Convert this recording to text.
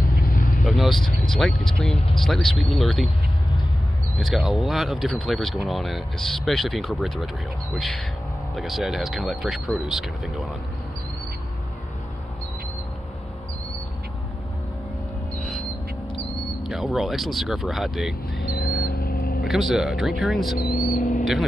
I've noticed it's light, it's clean, slightly sweet, a little earthy. And it's got a lot of different flavors going on in it, especially if you incorporate the retrohale, which, like I said, has kind of that fresh produce kind of thing going on. Yeah, overall, excellent cigar for a hot day. When it comes to drink pairings, definitely